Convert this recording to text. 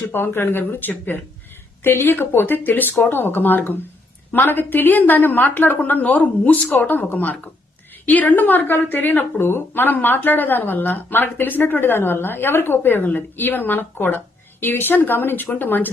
పవన్ కళ్యాణ్ గారి గురించి చెప్పారు. తెలియకపోతే తెలుసుకోవటం ఒక మార్గం, మనకు తెలియని దాన్ని మాట్లాడకుండా నోరు మూసుకోవటం ఒక మార్గం. ఈ రెండు మార్గాలు తెలియనప్పుడు మనం మాట్లాడే దాని వల్ల, మనకు తెలిసినటువంటి దాని వల్ల ఎవరికి ఉపయోగం లేదు, ఈవెన్ మనకు కూడా. ఈ విషయాన్ని గమనించుకుంటే మంచిది.